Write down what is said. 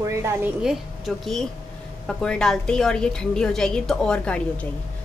पकौड़े डालेंगे, जो कि पकौड़े डालते ही और ये ठंडी हो जाएगी तो और गाढ़ी हो जाएगी।